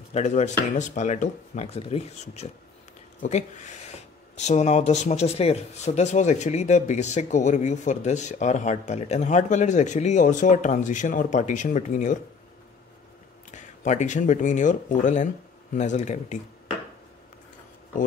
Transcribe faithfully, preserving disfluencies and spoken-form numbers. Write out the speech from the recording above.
That is why its name is palatomaxillary suture. Okay, so now this much is clear. So this was actually the basic overview for this our hard palate. And hard palate is actually also a transition or partition between your partition between your oral and nasal cavity.